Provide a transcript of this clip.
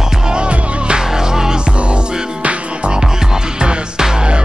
Get the cash when it's all said and done. We get the last laugh.